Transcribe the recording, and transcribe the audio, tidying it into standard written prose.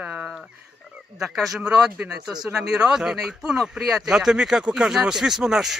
da kažem, rodbina, to su nam i rodbine i puno prijatelja. Znate mi kako kažemo, svi smo naši.